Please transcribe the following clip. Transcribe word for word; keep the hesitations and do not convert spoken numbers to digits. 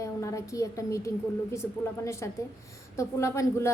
ওনারা কি একটা মিটিং করলো কিছু পোলাপানের সাথে। তো পোলাপানগুলো।